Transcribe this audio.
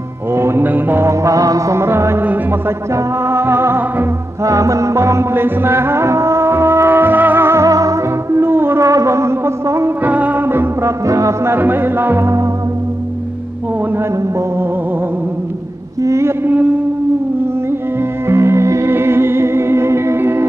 អូននឹងបងបានសម្រេចបសច្ចាថាមិនបងភ្លេងស្នេហាលូរលំផុតសង្ខាមិនប្រាថ្នាស្នេហ៍ថ្មីឡើយអូនហើយនឹងបងជាតិនេះ។